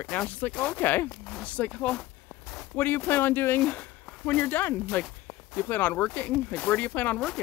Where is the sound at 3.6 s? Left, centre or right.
Left.